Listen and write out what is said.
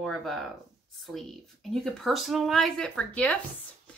More of a sleeve. And you could personalize it for gifts.